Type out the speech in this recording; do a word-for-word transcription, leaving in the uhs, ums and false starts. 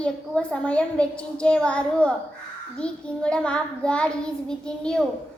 ఎక్కువ సమయం వెచ్చించేవారు. The kingdom of God is within you.